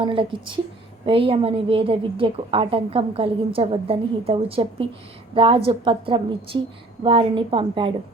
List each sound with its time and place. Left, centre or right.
0.0 s a woman's voice: right